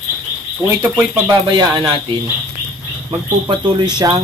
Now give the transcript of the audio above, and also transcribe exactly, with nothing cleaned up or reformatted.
Kung ito po'y pababayaan natin, magpupatuloy siyang